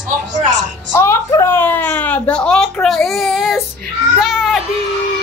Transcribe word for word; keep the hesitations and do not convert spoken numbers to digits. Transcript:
Okra. Okra! The okra is Daddy!